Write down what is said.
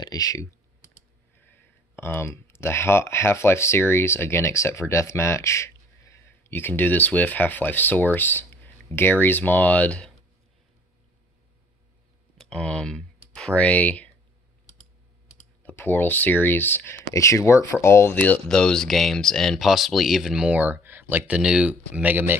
Issue. The Half-Life series, again, except for Deathmatch. You can do this with Half-Life Source, Garry's Mod, Prey, the Portal series. It should work for all those games and possibly even more, like the new Megamix.